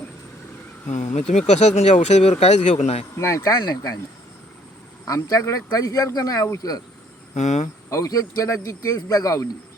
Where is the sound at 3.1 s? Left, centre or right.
Left.